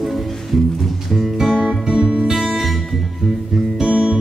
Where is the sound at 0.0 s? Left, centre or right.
Centre.